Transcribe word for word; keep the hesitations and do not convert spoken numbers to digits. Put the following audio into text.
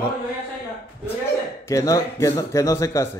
No, yo ya sé, ya. Yo ya sé. Que no, que no, que no se case.